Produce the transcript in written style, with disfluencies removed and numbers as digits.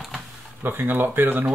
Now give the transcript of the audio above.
Looking a lot better than